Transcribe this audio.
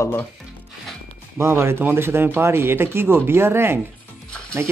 আল্লাহ বাবারে, তোমাদের সাথে আমি পারি। এটা কি গো, বিয়ার র্যাঙ্ক নাকি?